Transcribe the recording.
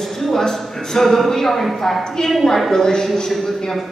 To us so that we are in fact in right relationship with Him.